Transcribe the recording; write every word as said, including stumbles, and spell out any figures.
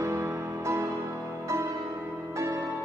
(no speech)